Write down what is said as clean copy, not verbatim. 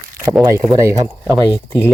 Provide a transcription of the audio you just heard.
ครับ เอาไว้ก็บ่ได้ครับ เอาไว้ที่